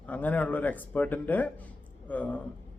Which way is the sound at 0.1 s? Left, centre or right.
Centre.